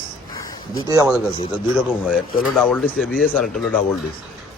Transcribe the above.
দুটোই আমাদের কাছে। এটা দুই রকম হয়, একটা হলো double disc ABS আর একটা হলো ডাবল ডিস্ক।